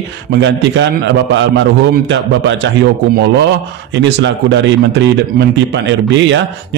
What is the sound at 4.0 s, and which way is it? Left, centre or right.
Speech, right.